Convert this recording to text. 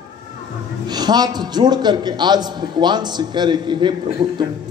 हाथ जोड़ करके आज भगवान से कह रहे कि हे प्रभु, तुम।